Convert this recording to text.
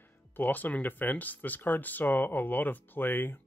Blossoming Defense. This card saw a lot of play.